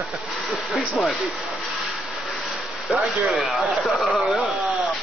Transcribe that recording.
Big smile. Thank you.